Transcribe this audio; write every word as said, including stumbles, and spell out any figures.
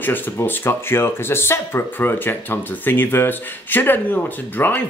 Adjustable Scotch yoke as a separate project onto Thingiverse. Should anyone want to drive